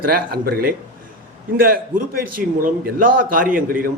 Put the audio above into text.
அன்பர்களே, இந்த குரு பயிற்சியின் மூலம் எல்லா காரியங்களிலும்